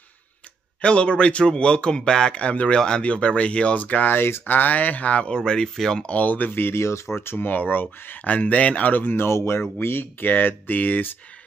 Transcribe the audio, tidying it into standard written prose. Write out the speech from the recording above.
Hello, Beverly Troop. Welcome back. I'm the real Andy of Beverly Hills. Guys, I have already filmed all the videos for tomorrow. And then out of nowhere, we get this.